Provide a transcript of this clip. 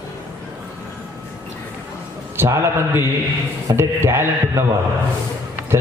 చాలామంది అంటే టాలెంట్ ఉన్నవాడు.